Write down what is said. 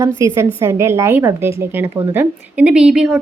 Season 7-ന്റെ live അപ്ഡേറ്റിലേക്കാണ് പോകുന്നത്. ഇന്ന് BB.